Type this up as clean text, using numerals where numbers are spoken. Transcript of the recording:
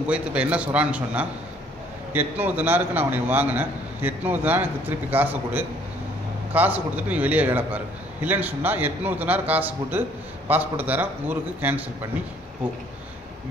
Kuwait இப்போ என்ன சொல்கிறான்னு சொன்னால், 800 தினாருக்கு நான் உன்னை வாங்கினேன், 800 தினார் எனக்கு திருப்பி காசு கொடு, காசு கொடுத்துட்டு நீ வெளியே வேலை பாரு, இல்லைன்னு சொன்னால் 800 தினார் காசு போட்டு பாஸ்போர்ட்டை தரேன், ஊருக்கு கேன்சல் பண்ணி போ.